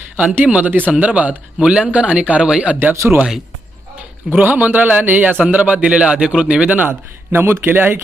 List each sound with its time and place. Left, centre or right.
0.4 s a man's voice: right
2.9 s speech: right
4.3 s a man's voice: right
7.3 s speech: right